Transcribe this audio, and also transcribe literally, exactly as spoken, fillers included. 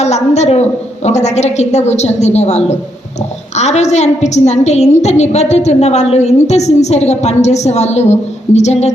వాళ్ళందరూ ఒక దగ్గర కింద కూర్చొని తినేవాళ్ళు. ఆ రోజే అనిపించింది, అంటే ఇంత నిబద్ధత ఉన్న వాళ్ళు, ఇంత సిన్సియర్గా పనిచేసే వాళ్ళు నిజంగా.